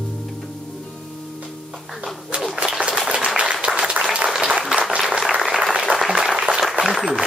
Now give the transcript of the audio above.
Thank you.